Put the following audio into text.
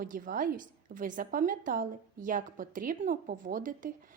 Сподіваюсь, ви запам'ятали, як потрібно поводити.